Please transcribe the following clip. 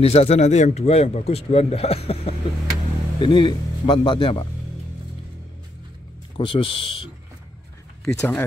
Ini saja nanti yang dua yang bagus, dua enggak. Ini empat-empatnya Pak. Khusus Kijang.